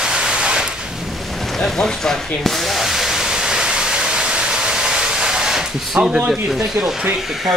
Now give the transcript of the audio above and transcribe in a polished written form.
That one spot came right off. How long do you think it'll take the car